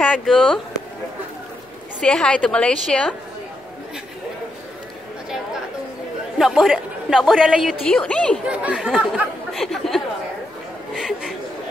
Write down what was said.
Chicago. Say hi to Malaysia. Nak boh dalam YouTube ni.